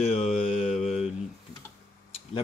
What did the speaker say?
La